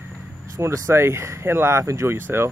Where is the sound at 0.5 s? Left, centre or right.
Right.